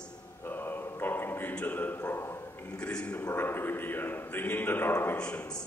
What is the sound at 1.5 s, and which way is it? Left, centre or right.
Speech, centre.